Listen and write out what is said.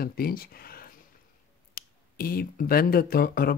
I będę to robiła.